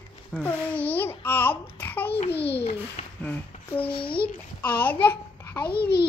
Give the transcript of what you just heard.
Clean and tidy. Clean and tidy.